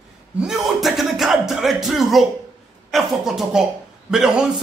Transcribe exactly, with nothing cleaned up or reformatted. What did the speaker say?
New technical directory role ɛfɔ Kɔtɔkɔ mede ho.